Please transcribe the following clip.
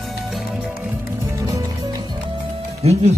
윤주.